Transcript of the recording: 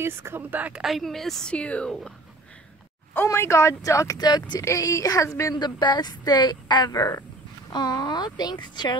Please come back. I miss you. Oh my god, Duck Duck, today has been the best day ever. Aw, thanks, Charlie.